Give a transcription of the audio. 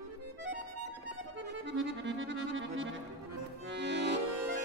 (no speech)